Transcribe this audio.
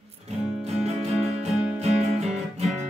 (no speech)